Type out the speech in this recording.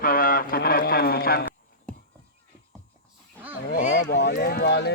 क्षेत्ररक्षण निशांत. हो, बॉलिंग.